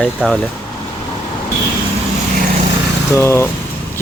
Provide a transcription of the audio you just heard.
তাহলে। তো।